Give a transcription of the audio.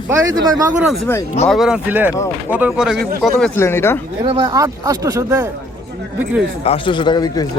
ভাই, এই তো ভাই মাগুর আনছি ভাই। মাগুর আনছিলেন? কত করে কত বেচলেন এটা? এটা ভাই 800 বিক্রি হয়েছে। 800 টাকা বিক্রি হয়েছে।